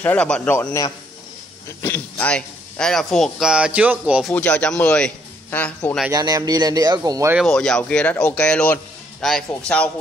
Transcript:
Rất là bận rộn anh em. Đây là phuộc trước của Future 110 ha, phuộc này cho anh em đi lên đĩa cùng với cái bộ dầu kia rất ok luôn. Đây phuộc sau.